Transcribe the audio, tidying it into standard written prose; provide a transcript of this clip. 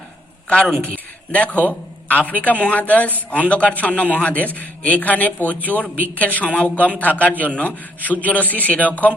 কারণ কি? দেখো, আফ্রিকা মহাদেশ অন্ধকারচ্ছন্ন মহাদেশ, এখানে প্রচুর বৃক্ষের সমাগম থাকার জন্য সূর্যরশ্মি সেরকম।